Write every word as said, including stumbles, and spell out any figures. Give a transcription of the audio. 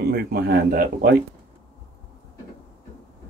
Move my hand out of the way.